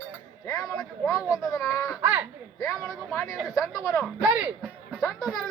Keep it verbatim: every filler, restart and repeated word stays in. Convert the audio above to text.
சேமனுக்கு கோபம் வந்ததுன்னா சேமனுக்கு மானியனுக்கு சண்டை வரும். சரி. சண்டை.